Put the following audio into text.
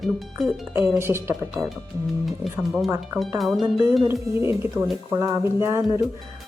Look ഏകദേശം ഇഷ്ടപ്പെട്ടായിരുന്നു. സംഭവം workout ആവുന്നുണ്ട് എന്നൊരു ഫീൽ എനിക്ക് തോന്നി. കൊളാവില്ല എന്നൊരു.